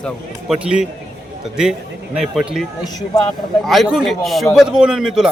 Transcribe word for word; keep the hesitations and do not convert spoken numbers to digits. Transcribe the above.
पटली तर दे, नाही पटली ऐकून घे, शुभच बोलून मी तुला.